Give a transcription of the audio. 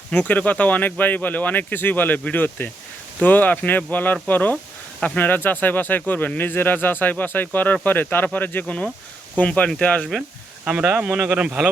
মুখের কথা অনেক ভাই বলে, অনেক কিছুই বলে ভিডিওতে। তো আপনি বলার পরও আপনারা যাচাই বাছাই করবেন, নিজেরা যাচাই বাছাই করার পরে তারপরে যে কোনো কোম্পানিতে আসবেন। আমরা মনে করেন ভালো।